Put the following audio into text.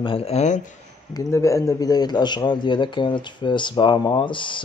الآن. قلنا بأن بداية الأشغال ديالها كانت في 7 مارس.